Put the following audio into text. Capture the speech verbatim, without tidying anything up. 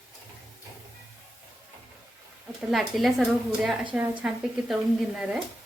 आता लाटलेल्या सर्व पुऱ्या अशा छानपैकी तळून घेणार आहे.